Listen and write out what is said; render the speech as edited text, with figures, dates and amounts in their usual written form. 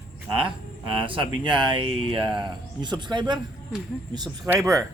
Ha? Sabi niya ay new subscriber? New subscriber.